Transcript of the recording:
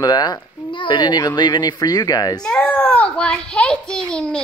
Of that? No. They didn't even leave any for you guys. No, I hate eating meat.